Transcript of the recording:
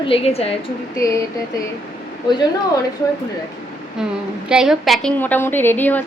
লেগে যায় চুড়িতে এটাতে, ওই জন্য অনেক সময় খুলে রাখি। যাই হোক, প্যাকিং মোটামুটি রেডি।